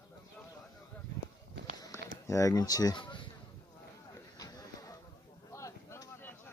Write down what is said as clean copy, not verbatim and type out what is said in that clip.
Yəqin ki,